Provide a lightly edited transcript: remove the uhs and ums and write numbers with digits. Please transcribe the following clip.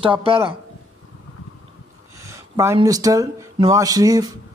Stop para. Prime Minister Nawaz Sharif.